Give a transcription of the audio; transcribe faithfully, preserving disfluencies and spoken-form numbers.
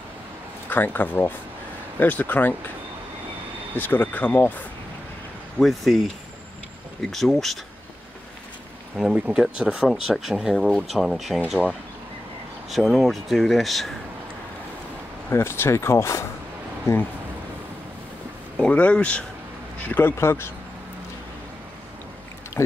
Crank cover off. There's the crank. It's got to come off with the exhaust, and then we can get to the front section here where all the timing chains are. So in order to do this, we have to take off all of those, the glow plugs.